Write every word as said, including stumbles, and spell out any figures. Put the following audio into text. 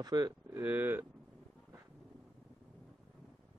E,